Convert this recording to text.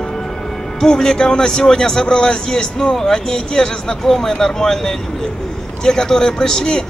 Публика у нас сегодня собралась здесь, ну, одни и те же знакомые, нормальные люди. Те, которые пришли.